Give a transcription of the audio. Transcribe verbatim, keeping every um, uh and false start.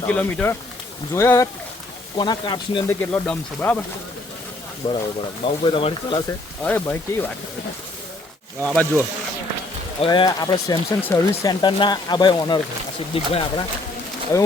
Kilometre. જોઈએ હવે કોના કાર્સની અંદર કેટલો દમ છે, બરાબર? બરાબર બરાબર. બાબુભાઈ, તમારી સલાહ છે? અરે ભાઈ, કેવી વાત કરે! આ બાજુ જુઓ, હવે આપણે સેમસંગ સર્વિસ સેન્ટરના આ ભાઈ ઓનર છે, આ સિદ્દીકભાઈ આપણા. હવે.